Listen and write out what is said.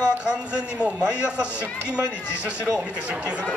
は完全にもう毎朝出勤前に自首しろを見て出勤する。